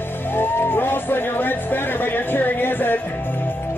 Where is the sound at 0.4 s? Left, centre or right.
Left.